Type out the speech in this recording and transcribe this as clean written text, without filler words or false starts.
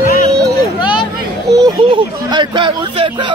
Ooh. Hey, crab, what's that crab?